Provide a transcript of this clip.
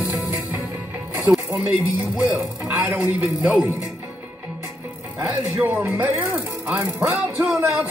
So, or maybe you will. I don't even know you. As your mayor, I'm proud to announce.